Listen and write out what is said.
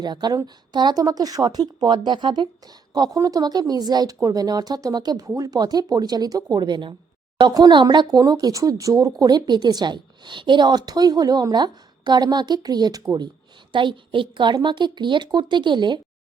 কারণ তারা তোমাকে সঠিক পথ দেখাবে, কখনো তোমাকে মিসগাইড করবে না, অর্থাৎ তোমাকে ভুল পথে পরিচালিত করবে না। যখন আমরা কোনো কিছু জোর করে পেতে চাই, এর অর্থই হলো আমরা কর্মাকে ক্রিয়েট করি। তাই এই কর্মাকে ক্রিয়েট করতে গেলে।